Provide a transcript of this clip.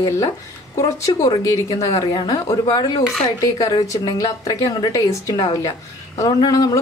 അല്ല, കുറച്ച് കുറുകിയിരിക്കുന്ന കറിയാണ്. ഒരുപാട് ലൂസായിട്ട് ഈ കറി വെച്ചിട്ടുണ്ടെങ്കിൽ അത്രയ്ക്ക് അങ്ങോട്ട് ടേസ്റ്റ് ഉണ്ടാവില്ല. അതുകൊണ്ടാണ് നമ്മൾ